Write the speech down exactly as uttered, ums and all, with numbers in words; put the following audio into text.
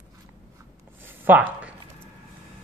Fuck.